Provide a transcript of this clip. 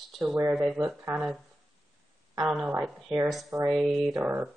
to where they look kind of, I don't know, like hairsprayed or